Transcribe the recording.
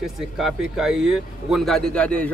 Se KPK ye, ou konn gade gade.